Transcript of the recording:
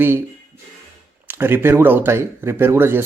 ఇవి రిపేర్ కూడా అవుతాయి, రిపేర్ కూడా.